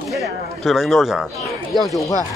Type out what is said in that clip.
这蓝鲸多少钱？要9块。